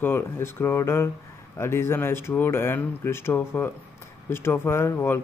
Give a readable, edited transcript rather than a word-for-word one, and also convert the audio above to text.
Schroeder, Alison Eastwood, and Christopher Walken.